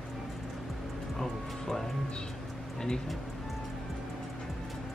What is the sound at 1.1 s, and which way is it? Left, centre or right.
Music, centre.